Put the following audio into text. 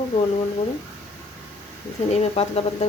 গোল গোল করে। এবার পাতলা পাতলা।